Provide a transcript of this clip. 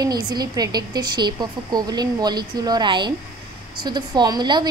Can easily predict the shape of a covalent molecule or ion. So the formula